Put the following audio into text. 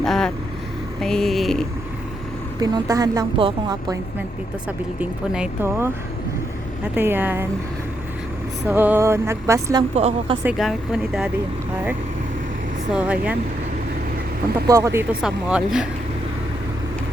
At may pinuntahan lang po akong appointment dito sa building po na ito. At ayan. So, nagbus lang po ako kasi gamit po ni Daddy yung car. So, ayan. Punta po ako dito sa mall.